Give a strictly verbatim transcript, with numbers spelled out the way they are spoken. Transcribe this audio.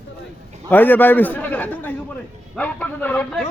ওই যে ভাই।